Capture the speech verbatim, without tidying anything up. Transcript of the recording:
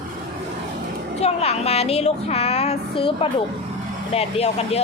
ช่วงหลังมานี่ลูกค้าซื้อปลาดุกแดดเดียวกันเยอะ